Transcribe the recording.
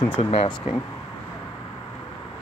And masking.